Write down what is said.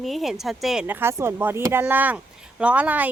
นี้เห็นชัดเจนนะคะ ส่วน body ด้านล่างล้ออะไหล่